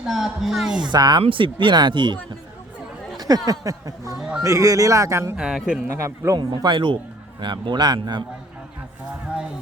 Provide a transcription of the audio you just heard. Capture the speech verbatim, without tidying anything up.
สามสิบ วินาที นี่คือลีลาการอ่าขึ้นนะครับลงบังไฟลูกนะครับโบราณนะครับ ขออภัย